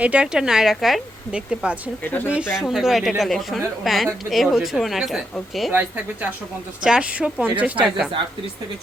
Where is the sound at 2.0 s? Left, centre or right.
Left.